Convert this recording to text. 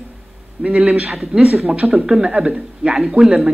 من اللي مش هتتنسي في ماتشات القمه ابدا، يعني كل ما.